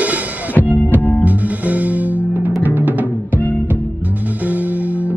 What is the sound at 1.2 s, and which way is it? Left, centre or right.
Music, right.